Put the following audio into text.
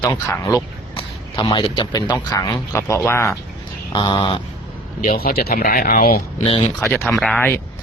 ต้องขังลูก ทำไมถึงจำเป็นต้องขัง ก็เพราะว่า เดี๋ยวเขาจะทำร้ายเอาหนึ่งเขาจะทำร้าย